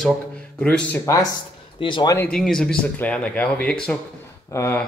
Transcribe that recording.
Gesagt, Größe passt. Das eine Ding ist ein bisschen kleiner, gell, habe ich eh gesagt.